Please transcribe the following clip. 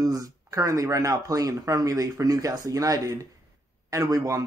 Who's currently right now playing in the Premier League for Newcastle United, and we won.